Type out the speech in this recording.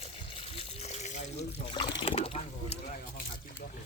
ไล่เบิ่งสอง 5,000 ก็บ่ได้เอา 50 ดอก